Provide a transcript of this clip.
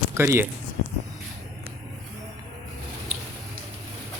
Career.